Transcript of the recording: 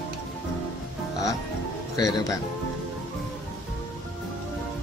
Đó, ok các bạn.